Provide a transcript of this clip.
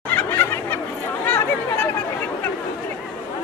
(no speech)